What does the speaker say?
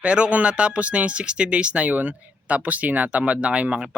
Pero kung natapos na yung 60 days na yun, tapos tinatamad na kayo.